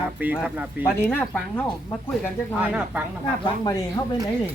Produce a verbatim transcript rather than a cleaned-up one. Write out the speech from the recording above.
นาปีครับนาปี บัดนี้หน้าปังเฮามาคุยกันจักหน่อย หน้าปังนะครับ หน้าปังบัดนี้เฮาไปไหนนี่